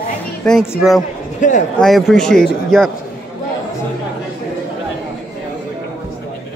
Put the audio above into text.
Thanks, bro. Yeah, I appreciate it. Yep.